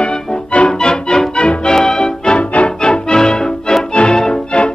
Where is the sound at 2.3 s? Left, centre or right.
Left.